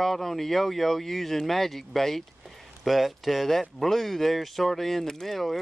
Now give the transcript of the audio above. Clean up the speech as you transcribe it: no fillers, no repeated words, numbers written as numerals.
Caught on the yo-yo using MagicBait, but that blue there sort of in the middle.